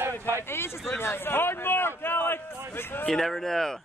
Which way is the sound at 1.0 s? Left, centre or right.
Left.